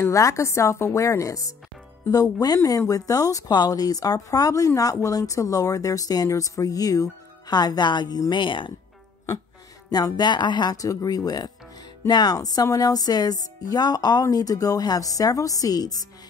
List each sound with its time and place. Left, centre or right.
0.0 s a woman's voice: left
8.3 s speech: left
9.8 s speech: left